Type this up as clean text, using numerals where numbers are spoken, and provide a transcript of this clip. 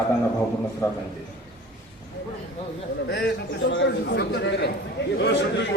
मातांना भावपूर्ण श्रद्धांजली.